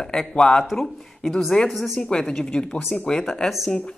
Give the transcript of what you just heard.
é 4 e 250 dividido por 50 é 5.